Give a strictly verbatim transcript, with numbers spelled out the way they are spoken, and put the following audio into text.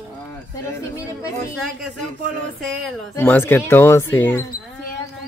Pero sí, mire, pues sí. O sea que son por los celos. Más que todo, sí.